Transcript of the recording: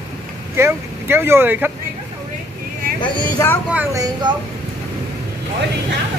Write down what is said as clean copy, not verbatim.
Kéo vô thì khách. Cái gì sao có ăn liền không?